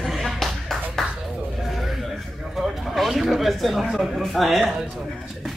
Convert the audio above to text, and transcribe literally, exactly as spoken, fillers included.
A única vez que você não soprou. Ah, é?